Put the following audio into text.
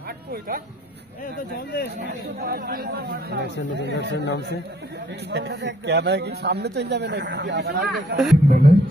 Batsman, নতুন batsman নামছে। Camera কি সামনে চলে যাবে নাকি?